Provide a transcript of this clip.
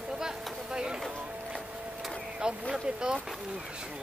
Coba, cobain. Tahu bulat itu.